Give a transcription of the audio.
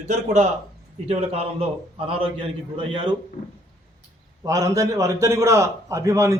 ఇద్దరు కూడా ఇటీవల కాలంలో అనారోగ్యానికి గురయ్యారు. వారిద్దరిని కూడా అభిమానించి.